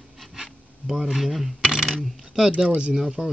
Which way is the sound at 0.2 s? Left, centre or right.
Centre.